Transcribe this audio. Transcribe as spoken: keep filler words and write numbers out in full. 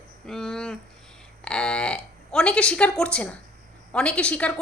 অনেকে স্বীকার করছে না, অনেকে স্বীকার।